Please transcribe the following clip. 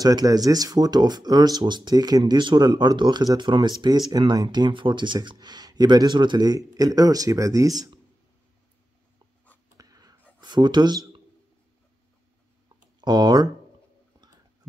هتلاقي this photo of Earth was taken، دي صورة الأرض أخذت from space in 1946. يبقى دي صورة الايه؟ ال Earth. يبقى these photos are.